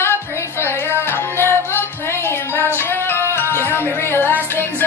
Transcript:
I pray for you. I'm never playing about you. You help me realize things.